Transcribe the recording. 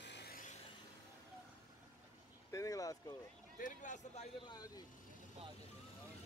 تن گلاس کرو۔ تن گلاس سردائی دے بنایو جی۔